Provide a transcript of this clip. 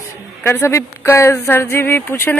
कर सभी सर जी भी पूछे।